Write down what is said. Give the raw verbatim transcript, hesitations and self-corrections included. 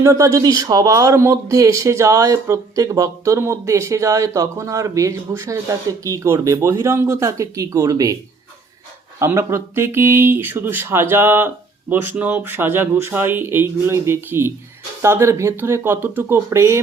যদি সবার মধ্যে এসে যায়, প্রত্যেক ভক্তর মধ্যে এসে যায়, তখন আর বেশভূষায় তাকে কি করবে, বহিরঙ্গ তাকে কি করবে? আমরা প্রত্যেকেই শুধু সাজা বৈষ্ণব, সাজা গোসাই এইগুলোই দেখি, তাদের ভেতরে কতটুকু প্রেম।